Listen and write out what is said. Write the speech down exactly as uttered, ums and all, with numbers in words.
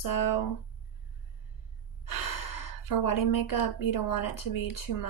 So for wedding makeup, you don't want it to be too much.